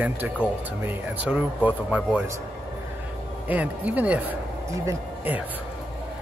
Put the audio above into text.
Identical to me, and so do both of my boys. And even if